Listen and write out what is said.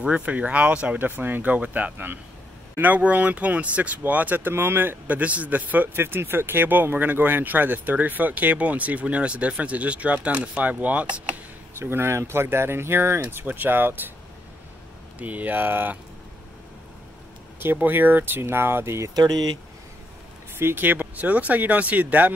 Roof of your house, I would definitely go with that then. I know we're only pulling 6 watts at the moment, but this is the 15-foot cable, and we're gonna go ahead and try the 30-foot cable and see if we notice a difference. It just dropped down to 5 watts. So we're gonna unplug that in here and switch out the cable here to now the 30 feet cable. So it looks like you don't see that